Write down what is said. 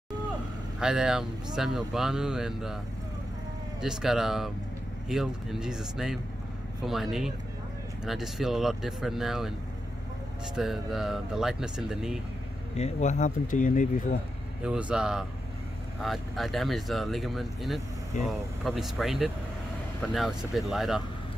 Hi there, I'm Samuel Banu, and just got healed in Jesus' name for my knee, and I just feel a lot different now, and just the lightness in the knee. Yeah, what happened to your knee before? It was I damaged the ligament in it, or probably sprained it, but now it's a bit lighter.